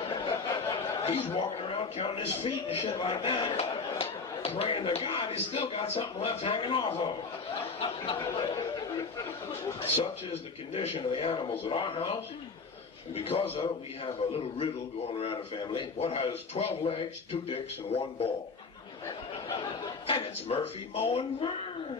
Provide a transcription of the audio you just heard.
He's walking around counting his feet and shit like that, praying to God he's still got something left hanging off of him. Such is the condition of the animals at our house. And because of it, we have a little riddle going around the family. What has 12 legs, 2 dicks, and 1 ball? And it's Murphy, Moe, and Vern.